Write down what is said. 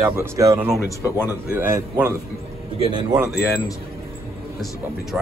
Adverts go, and I normally just put one at the end, one at the beginning, one at the end. This is I'll be